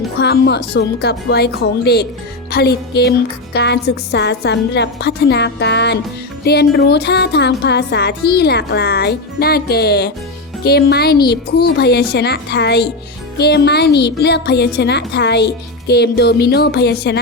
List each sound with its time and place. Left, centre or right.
0.2 s speech: left